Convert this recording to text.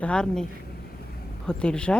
Гарний готель.